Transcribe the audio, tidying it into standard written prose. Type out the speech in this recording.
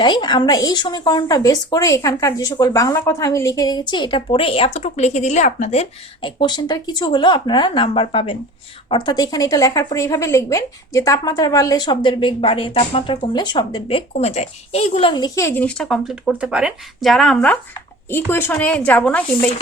আমরা এই সমীকরণটা বেস করে এখানকার যে সকল বাংলা কথা আমি লিখে রেখেছি, এটা পড়ে এতটুকু লিখে দিলে আপনাদের এই কোশ্চেনটার কিছু হলেও আপনারা নাম্বার পাবেন। অর্থাৎ এখানে এটা লেখার পরে এইভাবে লিখবেন যে তাপমাত্রা বাড়লে শব্দের বেগ বাড়ে, তাপমাত্রা কমলে শব্দের বেগ কমে যায়। এইগুলো লিখে এই জিনিসটা কমপ্লিট করতে পারেন যারা আমরা ইকুয়েশনে যাব না কিংবা।